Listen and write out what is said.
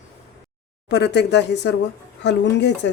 परत एकदा हे सर्व हलवून घ्यायचं आहे.